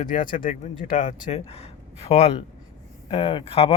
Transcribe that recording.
দেওয়া আছে, দেখবেন, যেটা হচ্ছে ফল খাবার।